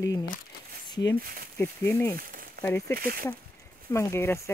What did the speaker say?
Línea siempre que tiene, parece que esta manguera se